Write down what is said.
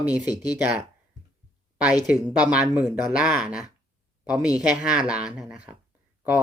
มีสิทธิ์ที่จะ ไปถึงประมาณ10,000 ดอลลาร์นะ เพราะมีแค่5 ล้านนะครับ ก็